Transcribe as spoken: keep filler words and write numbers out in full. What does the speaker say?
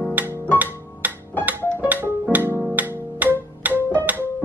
(no speech)